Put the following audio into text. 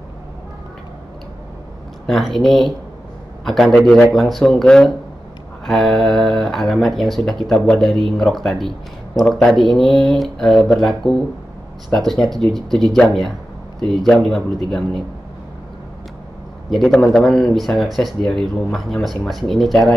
Nah, ini akan redirect langsung ke alamat yang sudah kita buat dari ngrok tadi. Ngrok tadi ini berlaku statusnya 7 jam ya, 7 jam 53 menit. Jadi teman-teman bisa mengakses dari rumahnya masing-masing. Ini cara